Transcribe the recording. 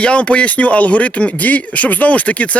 Я вам поясню алгоритм дій, щоб знову ж таки це.